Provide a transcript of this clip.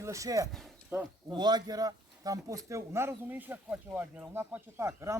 Лише у лагера там пустив. Вона, розумієш, як хоче лагера, вона хоче так. Рам.